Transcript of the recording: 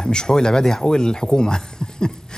مش حقوق العباد، هي حقوق الحكومة.